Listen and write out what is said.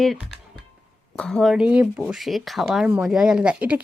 ঘরে বসে খাওয়ার মজাই আলাদা। এটা।